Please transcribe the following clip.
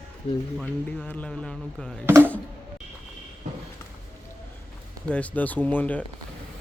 വണ്ടി വേറെ ലെവലാണ് guys. Guys, the സുമോന്റെ.